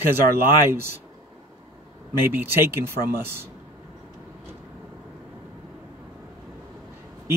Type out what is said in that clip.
Because our lives may be taken from us.